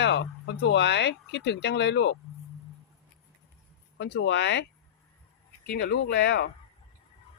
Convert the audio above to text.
คนสวย คิดถึงจังเลยลูก คนสวย กินกับลูกแล้ว